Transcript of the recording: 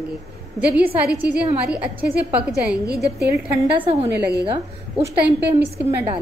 जब ये सारी चीज़ें हमारी अच्छे से पक जाएंगी, जब तेल ठंडा सा होने लगेगा, उस टाइम पे हम इसमें डालेंगे।